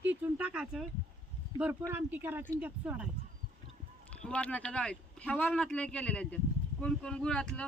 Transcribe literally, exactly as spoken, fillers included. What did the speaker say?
टिचून टाकायचं, भरपूर आमटी करायची आणि त्यात सोडायचं. वरणाच्या डाळीत, ह्या वरणातले केलेल्या आहेत त्या. कोण कोण गुळातलं.